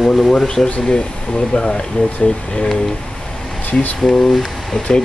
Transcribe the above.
When the water starts to get a little bit hot, you're going to take a teaspoon, a